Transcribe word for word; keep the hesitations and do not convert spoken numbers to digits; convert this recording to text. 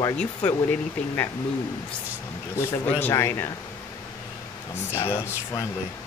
Are you flirt with anything that moves I'm just with a friendly. Vagina? I'm So. Just friendly.